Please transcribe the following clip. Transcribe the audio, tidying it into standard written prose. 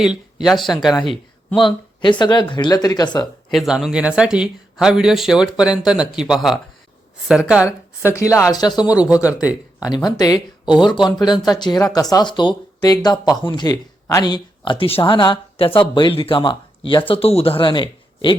यात शंका नाही. मग हे सगळं घडलं तरी कसं, हे जाणून घेण्यासाठी हा व्हिडिओ शेवटपर्यंत नक्की पहा. सरकार सखीला आरशासमोर उभं करते आणि म्हणते, ओव्हर कॉन्फिडन्सचा चेहरा कसा असतो ते एकदा पाहून घे आणि अतिशहाणा त्याचा बैल रिकामा याचं तो उदाहरण आहे. एक.